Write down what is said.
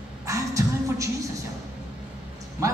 I have time for Jesus, y'all. My